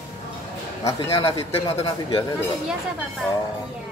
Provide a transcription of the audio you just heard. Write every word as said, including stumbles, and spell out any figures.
Nasinya nasi tim atau nasi biasa itu, Pak? Nasi biasa, Bapak. Oh. Iya.